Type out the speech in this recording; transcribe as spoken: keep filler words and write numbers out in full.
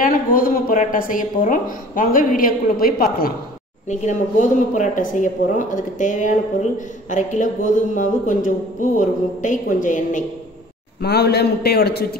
கோதுமை பரோட்டா செய்ய போகிறோம். வாங்க வீடியோக்குள்ளே போய் பார்க்கலாம். இன்றைக்கி நம்ம கோதுமை பரோட்டா செய்ய போகிறோம். அதுக்கு தேவையான பொருள் அரை கிலோ கோதுமை மாவு, கொஞ்சம் உப்பு, ஒரு முட்டை, கொஞ்சம் எண்ணெய். மாவில் முட்டையை உடச்சி ஊற்றி.